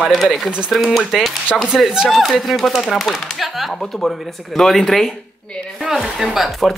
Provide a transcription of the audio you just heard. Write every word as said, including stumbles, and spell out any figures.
Mare vere, când se strâng multe, și acum ți le, și acum ți le trimit pe toate înapoi. Gata. M-am bătut, bă, nu vine să cred. Două din trei? Bine. Prima dată te bat. Foarte.